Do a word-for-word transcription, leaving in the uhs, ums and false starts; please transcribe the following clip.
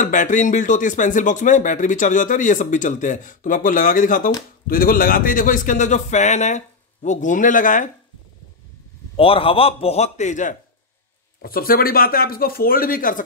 Battery inbuilt होती है इस पेंसिल बॉक्स में, बैटरी भी चार्ज होती है और ये सब भी चलते हैं। तो मैं आपको लगा के दिखाता हूँ। तो ये देखो, लगाते ही देखो इसके अंदर जो फैन है वो घूमने लगा है और हवा बहुत तेज है। और सबसे बड़ी बात है आप इसको फोल्ड भी कर सकते।